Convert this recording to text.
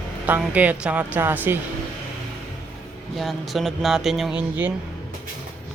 Tangke at saka chassis. Yan, sunod natin yung engine.